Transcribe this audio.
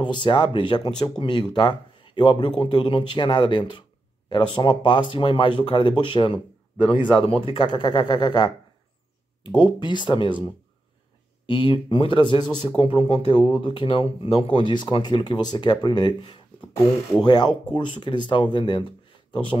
Você abre, já aconteceu comigo, tá? Eu abri o conteúdo, não tinha nada dentro. Era só uma pasta e uma imagem do cara debochando, dando risada, um monte de kkkkkk. Golpista mesmo. E muitas vezes você compra um conteúdo que não condiz com aquilo que você quer aprender, com o real curso que eles estavam vendendo. Então são